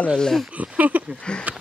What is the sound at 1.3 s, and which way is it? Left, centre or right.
Speech, left.